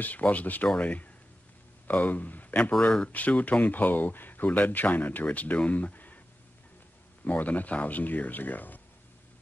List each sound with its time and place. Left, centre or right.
0.0 s speech: left
2.8 s speech: centre
3.1 s speech: left
7.2 s speech: left